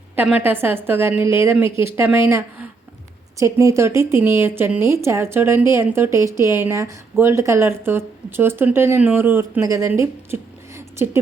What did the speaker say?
టమాటా సాస్తో కానీ లేదా మీకు ఇష్టమైన చట్నీతోటి తినేయొచ్చండి. చూడండి, ఎంతో టేస్టీ అయిన గోల్డ్ కలర్తో చూస్తుంటేనే నోరు ఊరుతుంది కదండి. చిట్టి.